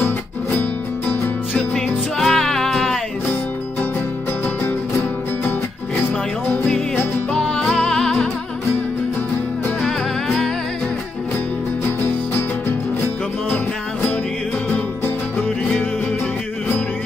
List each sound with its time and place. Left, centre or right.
2.1 s music: centre
7.7 s music: centre
9.8 s music: centre
12.4 s music: left